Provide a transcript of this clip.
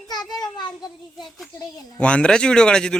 जाते ना, मांजर दिसत तिकडे गेला. वांदराची व्हिडिओ काढायची तुला.